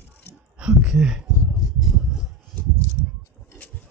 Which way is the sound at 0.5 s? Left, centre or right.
Centre.